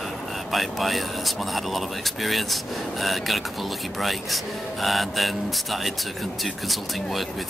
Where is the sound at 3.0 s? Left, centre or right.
Centre.